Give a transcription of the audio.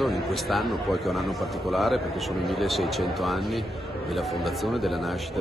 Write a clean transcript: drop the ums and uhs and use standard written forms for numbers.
In quest'anno poi, che è un anno particolare perché sono i 1600 anni della fondazione, della nascita.